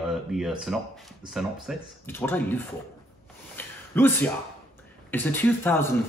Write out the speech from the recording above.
synopsis? It's what I live for. Lucia is a 2000.